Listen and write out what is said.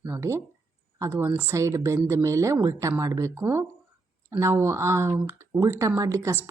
ನೋಡಿ, ಅದು ಒಂದು ಸೈಡ್ ಬೆಂದ ಮೇಲೆ ಉಲ್ಟ ಮಾಡಬೇಕು. ನಾವು ಉಲ್ಟ ಮಾಡಲಿಕ್ಕೆ.